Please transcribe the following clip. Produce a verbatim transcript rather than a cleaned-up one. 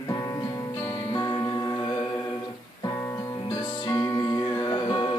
Kime ne Nesimiye.